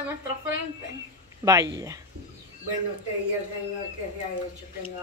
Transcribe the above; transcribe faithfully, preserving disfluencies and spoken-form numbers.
Nuestra frente. Vaya. Bueno, usted y el señor que se ha hecho que no.